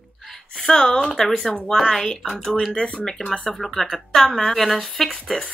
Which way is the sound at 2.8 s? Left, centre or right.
Left.